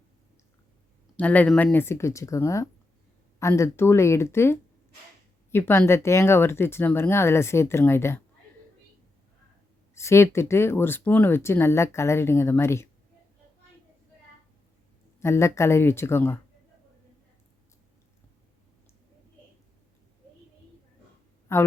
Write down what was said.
நல்லா இது மாதிரி நெசுக்கி வச்சுக்கோங்க. அந்த தூளை எடுத்து இப்போ அந்த தேங்காய் வறுத்து வச்சுருந்தோம் பாருங்கள், அதில் சேர்த்துருங்க. இதை சேர்த்துட்டு ஒரு ஸ்பூனை வச்சு நல்லா கலரிடுங்க. இது மாதிரி நல்லா கலரி வச்சுக்கோங்க.